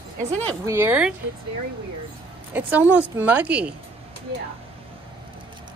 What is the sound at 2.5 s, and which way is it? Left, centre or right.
A woman's voice, centre.